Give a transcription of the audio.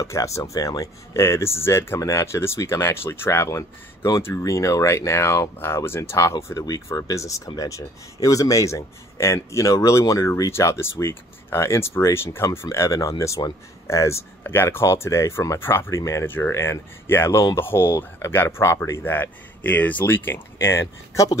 Capstone family. Hey, this is Ed coming at you. This week I'm actually traveling, going through Reno right now. I was in Tahoe for the week for a business convention. It was amazing. And, you know, really wanted to reach out this week. Inspiration coming from Evan on this one, as I got a call today from my property manager, and yeah, lo and behold, I've got a property that is leaking. And a couple